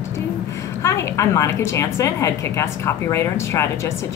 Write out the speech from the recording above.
Hi, I'm Monica Jansen, head kick-ass copywriter and strategist at